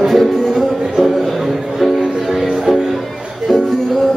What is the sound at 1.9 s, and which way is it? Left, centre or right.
Music, right.